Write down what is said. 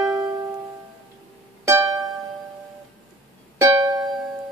(no speech)